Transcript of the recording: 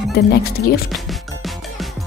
The next gift.